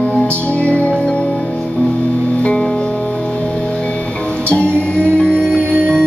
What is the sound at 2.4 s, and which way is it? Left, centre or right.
Music, left.